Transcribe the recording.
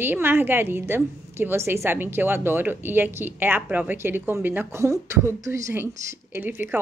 De margarida, que vocês sabem que eu adoro, e aqui é a prova que ele combina com tudo, gente. Ele fica